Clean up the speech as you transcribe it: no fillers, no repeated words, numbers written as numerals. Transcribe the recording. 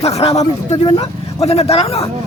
খারাপ, আপনি ঢুকতে দিবেন না? কথা না, দাঁড়াও না।